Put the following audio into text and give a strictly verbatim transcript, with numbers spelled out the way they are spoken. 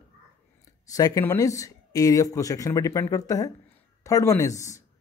Second one is area of cross section पे depend करता है। Third one is.